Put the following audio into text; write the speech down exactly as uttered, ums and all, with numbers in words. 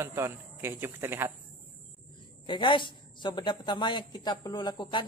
Tonton. Okey, jom kita lihat. Okay guys, so benda pertama yang kita perlu lakukan.